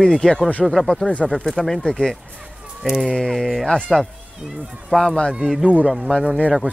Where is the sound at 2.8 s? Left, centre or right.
Centre.